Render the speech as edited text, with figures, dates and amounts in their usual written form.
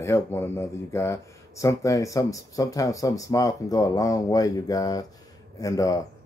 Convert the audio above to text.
Help one another, you guys. Sometimes something small can go a long way, you guys. And